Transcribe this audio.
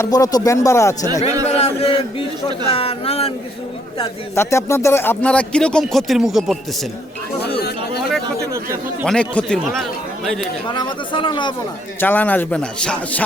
তারপরে তো ব্যান ভাড়া আছে নাকি? নানান কিছু ইত্যাদি। তাতে আপনারা কিরকম ক্ষতির মুখে পড়তেছেন? অনেক ক্ষতির মুখে। চালান আসবে না।